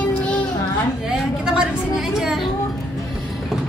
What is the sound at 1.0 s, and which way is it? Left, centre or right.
A woman's voice, centre.